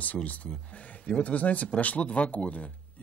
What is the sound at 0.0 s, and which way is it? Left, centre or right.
Speech, left.